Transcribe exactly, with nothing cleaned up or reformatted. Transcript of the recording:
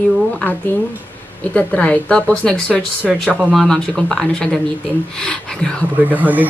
Yung ating itatry. Tapos, nag-search-search ako, mga mamshi, kung paano siya gamitin. Grabe, grabe.